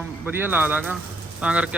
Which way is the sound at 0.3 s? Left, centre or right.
Centre.